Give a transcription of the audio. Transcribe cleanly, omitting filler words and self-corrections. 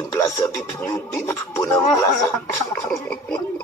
În plasă, bip, bip, bip, până în plasă.